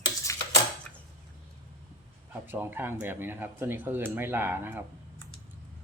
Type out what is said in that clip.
พับสองทางแบบนี้นะครับ ตัวนี้เขาเอื่นไม้ลานะครับ